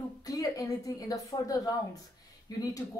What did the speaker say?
To clear anything in the further rounds, you need to go.